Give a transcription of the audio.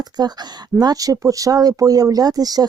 Наче почали появлятися.